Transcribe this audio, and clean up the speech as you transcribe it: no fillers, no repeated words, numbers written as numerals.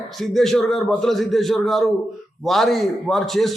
సిద్ధేశ్వర్ గారు, బత్తుల సిద్ధేశ్వర్ గారు వారు చేస్తూ.